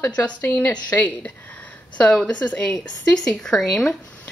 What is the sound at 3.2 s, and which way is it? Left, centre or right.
Speech, centre.